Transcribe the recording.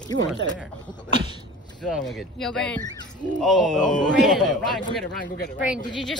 You weren't there. I feel like I'm gonna get Yo, Brandon. Oh. Brandon. Ryan, go get it. Ryan, go get it. Brandon, did you just